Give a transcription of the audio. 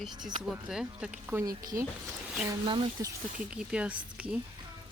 30 zł, takie koniki. Mamy też takie gwiazdki.